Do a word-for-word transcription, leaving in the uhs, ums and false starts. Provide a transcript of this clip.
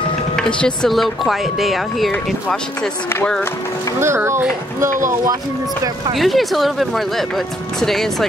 It's just a little quiet day out here in Washington Square Little old, little old Washington Square Park. Usually it's a little bit more lit, but today is like